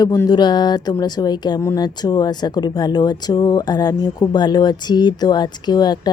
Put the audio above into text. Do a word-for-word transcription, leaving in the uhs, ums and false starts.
বন্ধুরা, তোমরা সবাই কেমন আছো? আশা করি ভালো আছো, আর আমিও খুব ভালো আছি। তো আজকেও একটা।